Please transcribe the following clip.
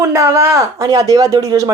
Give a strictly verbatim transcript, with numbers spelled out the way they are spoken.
ఉన్నావా అని ఆ దేవాదేవుడు ఈరోజు.